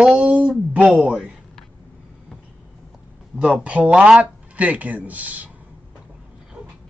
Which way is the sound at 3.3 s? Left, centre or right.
Centre.